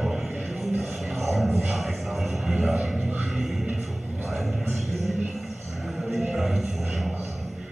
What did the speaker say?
Das Vertrauen in Spektrographen steht.